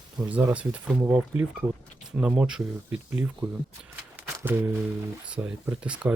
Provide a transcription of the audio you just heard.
Тож зараз відформував плівку, намочую під плівкою, притискаю.